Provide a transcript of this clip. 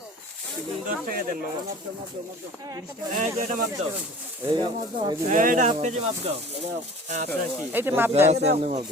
10 টাকা দেন মামা। এই যে এটা মাপ দাও, এটা হাফ কেজি মাপ দাও। হ্যাঁ, আপনার কি? এইটা মাপ দেন।